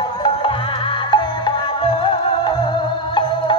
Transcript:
রাধে বলো।